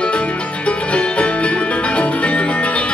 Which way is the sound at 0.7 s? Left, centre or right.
Left.